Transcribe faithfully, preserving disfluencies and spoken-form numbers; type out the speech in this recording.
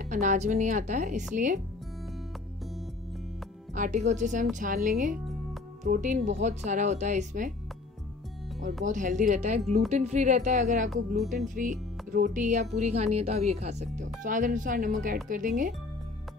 अनाज में नहीं आता है, इसलिए आटे को अच्छे से हम छान लेंगे। प्रोटीन बहुत सारा होता है इसमें और बहुत हेल्दी रहता है, ग्लूटेन फ्री रहता है। अगर आपको ग्लूटेन फ्री रोटी या पूरी खानी है तो आप ये खा सकते हो। स्वाद अनुसार नमक ऐड कर देंगे।